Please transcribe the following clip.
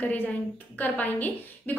कर पाएंगे।